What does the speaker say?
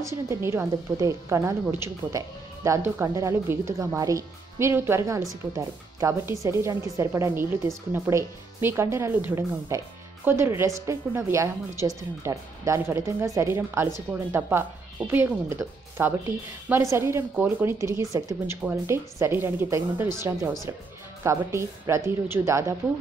కావలసినంత నీరు అందకపోతే కణాలు ముడుచుకుపోతాయి. దాంతో కండరాలు బిగుతుగా మారి మీరు త్వరగా అలసిపోతారు. కాబట్టి శరీరానికి సరిపడా నీళ్లు తీసుకున్నప్పుడే మీ కండరాలు దృఢంగా ఉంటాయి. కొందరు రెస్ట్ లేకుండా వ్యాయామాలు చేస్తూనే ఉంటారు. దాని ఫలితంగా శరీరం అలసిపోవడం తప్ప ఉపయోగం ఉండదు. కాబట్టి మన శరీరం కోలుకొని తిరిగి శక్తి పుంజుకోవాలంటే శరీరానికి తగినంత విశ్రాంతి అవసరం. కాబట్టి ప్రతిరోజు దాదాపు